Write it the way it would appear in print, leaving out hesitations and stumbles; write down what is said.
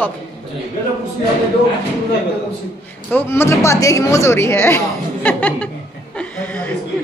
तो मतलब भातिया की मौज हो रही है।